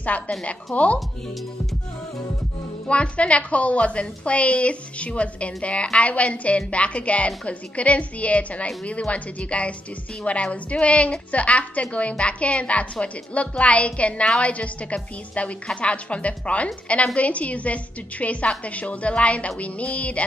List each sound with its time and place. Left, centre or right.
0.1 s a woman's voice: left
2.9 s a woman's voice: left